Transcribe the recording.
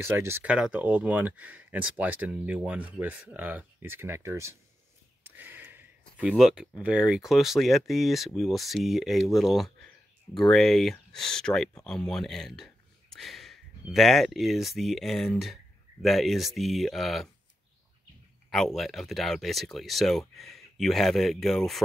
So I just cut out the old one and spliced in a new one with these connectors. If we look very closely at these, we will see a little gray stripe on one end. That is the end, that is the outlet of the diode, basically. So you have it go